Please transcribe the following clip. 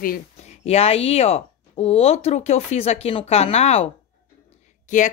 E aí, ó, o outro que eu fiz aqui no canal, que é